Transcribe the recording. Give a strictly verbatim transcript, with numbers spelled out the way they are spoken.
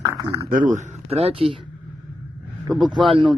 Беру третій, то буквально.